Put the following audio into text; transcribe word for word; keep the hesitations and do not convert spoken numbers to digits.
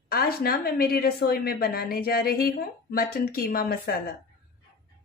आज ना मैं मेरी रसोई में बनाने जा रही हूँ मटन कीमा मसाला।